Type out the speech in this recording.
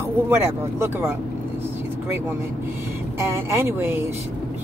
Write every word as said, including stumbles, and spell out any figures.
Whatever. Look her up. She's a great woman. And anyways,